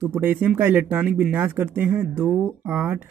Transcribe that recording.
तो पोटेशियम का इलेक्ट्रॉनिक विन्यास करते हैं 2 8।